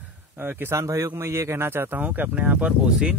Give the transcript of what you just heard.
किसान भाइयों को मैं ये कहना चाहता हूँ कि अपने यहाँ पर ओसिन